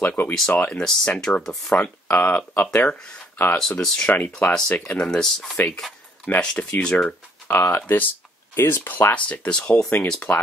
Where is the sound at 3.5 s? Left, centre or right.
Centre.